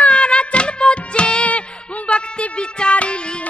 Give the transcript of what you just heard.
ताराचंद पहुंचे, बखत विचार ली।